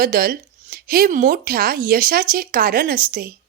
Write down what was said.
बदल हे मोठ्या यशाचे कारण असते.